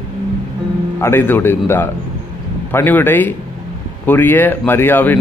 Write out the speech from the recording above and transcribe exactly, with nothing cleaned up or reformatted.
அடைந்து விடுகின்றார். பணிவிடை புரிய மரியாவின்.